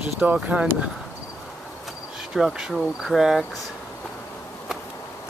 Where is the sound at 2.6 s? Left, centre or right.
Centre.